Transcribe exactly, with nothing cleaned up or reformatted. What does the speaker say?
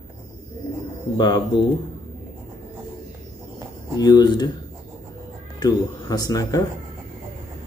Babu used to, हंसना का।